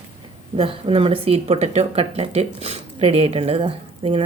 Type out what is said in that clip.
ഇതാ നമ്മുടെ sweet potato cutlet ready ആയിട്ടുണ്ട്. ഇതാ ഇതിങ്ങനെ.